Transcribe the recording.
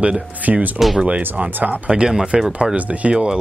Fuse overlays on top. Again, my favorite part is the heel. I